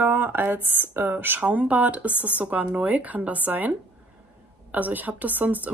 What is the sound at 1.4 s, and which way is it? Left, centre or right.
Speech, right.